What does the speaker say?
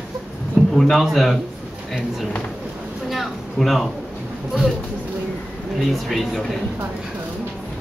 Who knows the answer? Who now? Who now? Please raise your hand.